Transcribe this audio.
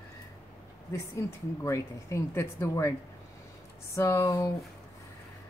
Disintegrate, I think that's the word. So.